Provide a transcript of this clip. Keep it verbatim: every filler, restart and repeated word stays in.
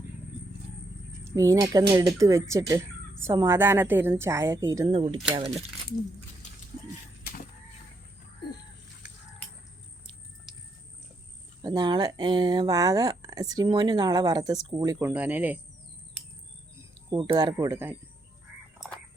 മീനൊക്കെ ഒന്ന് എടുത്ത് വെച്ചിട്ട് സമാധാനത്തെ ഇരുന്ന് ചായയൊക്കെ ഇരുന്ന് കുടിക്കാമല്ലോ. അപ്പം നാളെ വാഗ ശ്രീമോന് നാളെ വറുത്ത് സ്കൂളിൽ കൊണ്ടുപോകാനല്ലേ, കൂട്ടുകാർക്ക് കൊടുക്കാൻ.